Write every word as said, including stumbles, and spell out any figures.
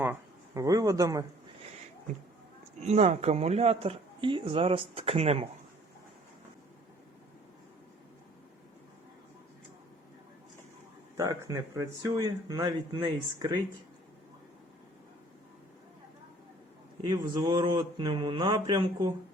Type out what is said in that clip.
Виводами на акумулятор і зараз ткнемо. Так не працює, навіть не іскрить. І в зворотньому напрямку.